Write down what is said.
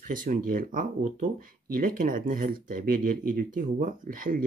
Expression ديال A و tau الا كان عندنا هذا التعبير ديال I de t هو الحل.